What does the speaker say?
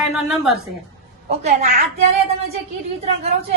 એનો નંબર છે. ઓકે, અને અત્યારે તમે જે કીટ વિતરણ કરો છો.